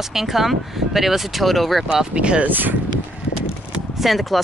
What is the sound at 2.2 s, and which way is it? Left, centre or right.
Speech, right.